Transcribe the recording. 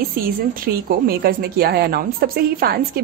Season 3 को makers ने किया है अनाउंस, तब से ही फैंस के।